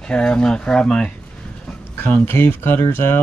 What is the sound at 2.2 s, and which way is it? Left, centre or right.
Speech, left.